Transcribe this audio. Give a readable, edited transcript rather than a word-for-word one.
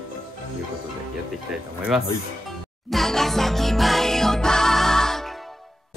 ということでやっていきたいと思います。はい。長崎バイオパーク。